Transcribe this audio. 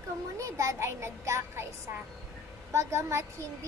Komunidad ay nagkakaisa, bagamat hindi.